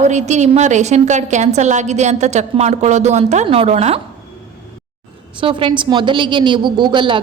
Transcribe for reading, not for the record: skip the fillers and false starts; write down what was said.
ರೀತಿ ನಿಮ್ಮ ration card cancel ಆಗಿದೆ ಅಂತ ಚೆಕ್ ಮಾಡ್ಕೊಳ್ಳೋದು ಅಂತ ನೋಡೋಣ. ಸೊ ಫ್ರೆಂಡ್ಸ್, ಮೊದಲಿಗೆ ನೀವು ಗೂಗಲ್.